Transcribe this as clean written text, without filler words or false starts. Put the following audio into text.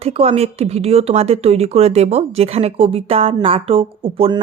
থেকেও আমি একটি ভিডিও তোমাদের তৈরি করে দেব, যেখানে কবিতা, নাটক, উপন্যাস।